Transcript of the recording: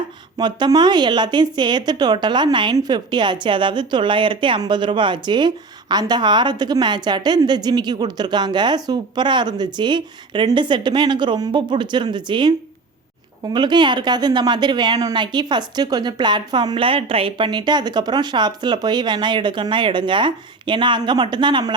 மொத்தமாக எல்லாத்தையும் சேர்த்து டோட்டலாக 950 ஆச்சு. அதாவது 950 ரூபா ஆச்சு. அந்த ஹாரத்துக்கு மேட்ச் ஆட்டு இந்த ஜிமிக்கி கொடுத்துருக்காங்க. சூப்பராக இருந்துச்சு. ரெண்டு செட்டுமே எனக்கு ரொம்ப பிடிச்சிருந்துச்சு. உங்களுக்கும் யாருக்காவது இந்த மாதிரி வேணும்னாக்கி ஃபஸ்ட்டு கொஞ்சம் பிளாட்ஃபார்மில் ட்ரை பண்ணிவிட்டு அதுக்கப்புறம் ஷாப்ஸில் போய் வேணால் எடுக்கணுன்னா எடுங்க. ஏன்னா அங்கே மட்டும்தான் நம்மளால்.